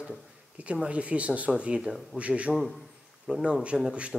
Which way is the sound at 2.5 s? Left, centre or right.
Centre.